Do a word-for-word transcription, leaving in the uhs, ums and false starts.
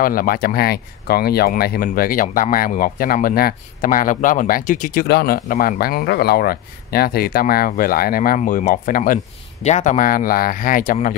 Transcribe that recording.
Inch là ba trăm hai mươi. Còn cái dòng này thì mình về cái dòng Tama mười một chấm năm inch ha. Tama lúc đó mình bán trước trước trước đó nữa, Tama mình bán rất là lâu rồi nha. Thì Tama về lại anh em ha, mười một phẩy năm inch, giá Tama là hai trăm năm mươi.